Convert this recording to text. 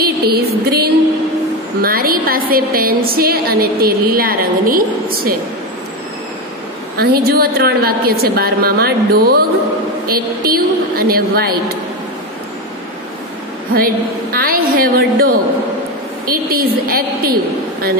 It is green. મારી પાસે pen છે અને તે લીલા રંગની છે. અહીં જુઓ, ત્રણ વાક્ય છે 12મામાં, ડોગ, એક્ટિવ અને વ્હાઇટ. હવે I have a dog, it is active અને